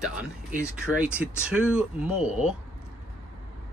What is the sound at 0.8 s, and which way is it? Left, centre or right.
Speech, centre.